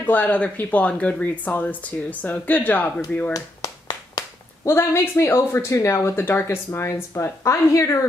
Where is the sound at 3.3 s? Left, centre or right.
Left.